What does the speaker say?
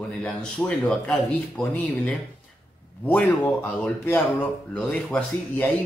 Con el anzuelo acá disponible, vuelvo a golpearlo, lo dejo así y ahí